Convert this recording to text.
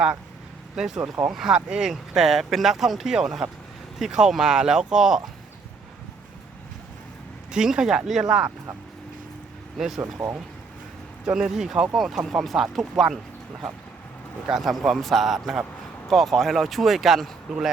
จาก ในส่วนของหาดเองแต่เป็นนักท่องเที่ยวนะครับ ที่เข้ามาแล้วก็ ทิ้งขยะเรี่ยราดนะครับ ในส่วนของ เจ้าหน้าที่เขาก็ทำความสะอาดทุกวันนะครับ ในการทำความสะอาดนะครับ ก็ขอให้เราช่วยกันดูแล